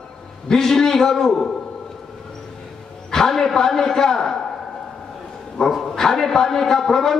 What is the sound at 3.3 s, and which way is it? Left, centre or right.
A man's voice, centre.